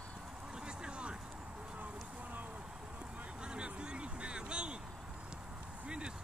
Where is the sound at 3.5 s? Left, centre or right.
Right.